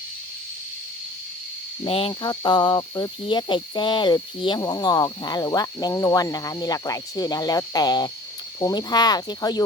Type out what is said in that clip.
แมงข้าวตอกหรือเพี้ยไก่แจ้หรือเพี้ยหัวงอกนะคะหรือว่าแมงนวลนะคะ มีหลากหลายชื่อนะแล้วแต่ภูมิภาคที่เขาอยู่